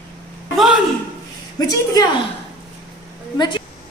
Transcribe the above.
1, मैं जीत गया, मैं जीत।